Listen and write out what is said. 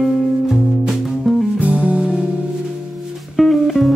(no speech)